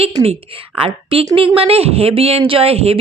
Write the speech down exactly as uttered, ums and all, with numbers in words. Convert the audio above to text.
Picnic. আর picnic মানে heavy enjoy, heavy.